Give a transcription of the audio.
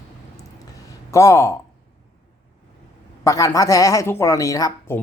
ก็ ประกันพระแท้ให้ทุกกรณีนะครับผม